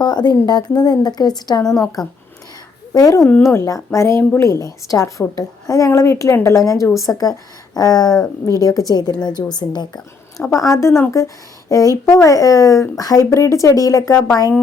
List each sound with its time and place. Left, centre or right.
0.0 s a woman's voice: left
2.9 s speech: left
3.7 s speech: left
7.0 s speech: left
8.4 s a woman's voice: left
10.5 s speech: left
11.7 s speech: left